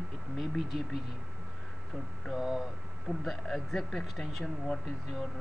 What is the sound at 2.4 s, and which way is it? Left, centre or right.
Speech, centre.